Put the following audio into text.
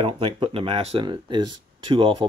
I don't think putting the mast in it is too awful.